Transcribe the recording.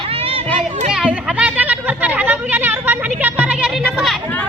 ಹದ ಇದ್ದಾಗ ಬರ್ತಾರೆ, ಹದ ಮುಗ್ಯಾನೆ ಯಾರು ಬಂದ್ ಹನಿಕೆ ಹಾಕೋರಾಗ್ಯಾರ್ರಿ ನಮಗ.